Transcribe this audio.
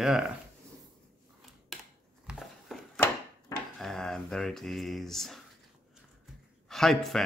Yeah. And there it is. Hypfen.